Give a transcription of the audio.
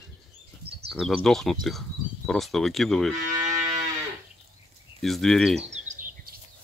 Когда дохнут, их просто выкидывают из дверей.